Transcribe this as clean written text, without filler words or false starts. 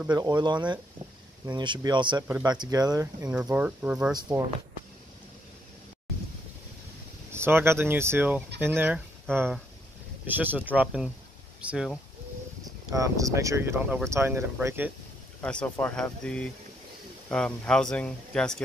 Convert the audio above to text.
A bit of oil on it, and then you should be all set. Put it back together in reverse form. So I got the new seal in there. It's just a drop-in seal. Just make sure you don't over tighten it and break it. I so far have the housing gasket.